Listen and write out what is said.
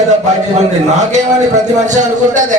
బాధ్యత ఉంది. నాకేమని ప్రతి మనిషి అనుకుంటే అది.